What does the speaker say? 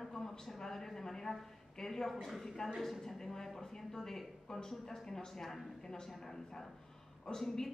Como observadores, de manera que ello ha justificado ese 89% de consultas que no se han realizado. Os invito.